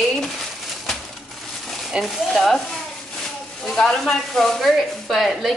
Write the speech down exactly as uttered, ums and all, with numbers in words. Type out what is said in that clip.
And stuff. We got them at Kroger, but look.